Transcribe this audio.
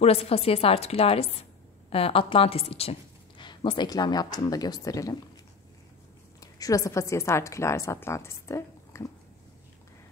Burası facies articularis atlantis için. Nasıl eklem yaptığını da gösterelim. Şurası facies articularis atlantis'ti. Bakın.